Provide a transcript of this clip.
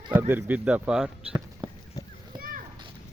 তাদের বিদ্যাপাঠ।